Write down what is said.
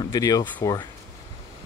Video for.